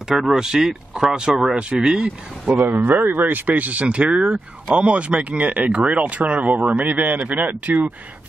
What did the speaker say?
Third row seat, crossover SUV with a very, very spacious interior, almost making it a great alternative over a minivan. If you're not too